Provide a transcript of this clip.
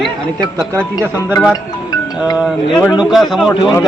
आणि त्या तक्रारीच्या संदर्भात निवडणुका समोर ठेवून.